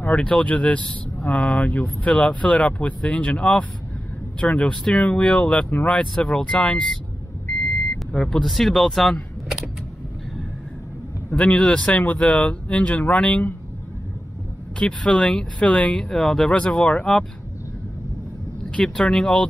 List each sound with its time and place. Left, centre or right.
0.0 s speech: left
8.1 s speech: centre
11.2 s speech: centre
14.8 s speech: centre
16.0 s speech: centre
18.7 s speech: centre